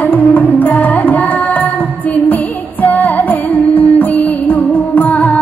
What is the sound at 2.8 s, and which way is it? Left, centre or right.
Music, left.